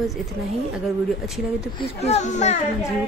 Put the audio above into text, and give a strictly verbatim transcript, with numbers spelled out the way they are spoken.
बस इतना ही। अगर वीडियो अच्छी लगे तो please please please like करना ज़रूर।